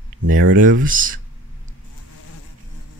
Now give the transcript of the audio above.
Narratives.